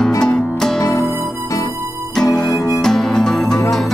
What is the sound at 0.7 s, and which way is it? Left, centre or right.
Music, left.